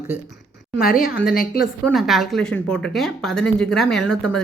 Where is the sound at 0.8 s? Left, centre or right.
Left.